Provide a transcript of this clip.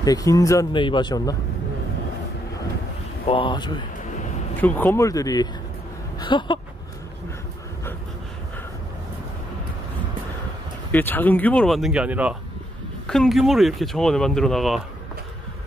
네, 긴잔 레이바시였나? 와, 저 건물들이 이게 작은 규모로 만든 게 아니라 큰 규모로 이렇게 정원을 만들어 나가.